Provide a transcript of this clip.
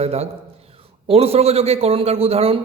দাগ। অনুসর্গ যোগে করণকারক উদাহরণ।